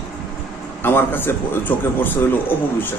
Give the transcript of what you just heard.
আমার কাছে চোখে পড়ছে হলো অপু বিশ্বাস।